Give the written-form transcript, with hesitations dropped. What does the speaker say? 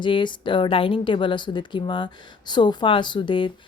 म्हणजे dining table असू देत किंवा सोफा असू देत.